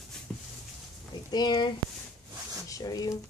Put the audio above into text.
Right there. Let me show you.